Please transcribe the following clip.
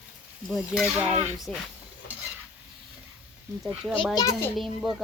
ભજીયા ચાલુ છે. ચચુઆ બાજુ લીંબો.